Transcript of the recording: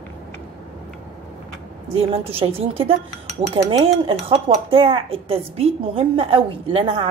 زي ما أنتم شايفين كده. وكمان الخطوة بتاع التثبيت مهمة قوي اللي أنا.